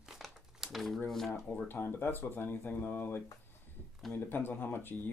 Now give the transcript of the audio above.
They ruin that over time, but that's with anything though. Like, I mean, it depends on how much you